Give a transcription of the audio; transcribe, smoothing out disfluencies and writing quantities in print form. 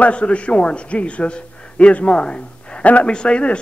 Blessed assurance, Jesus is mine. And let me say this.